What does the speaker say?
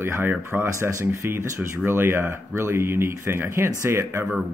Higher processing fee. This was really a really unique thing. I can't say it ever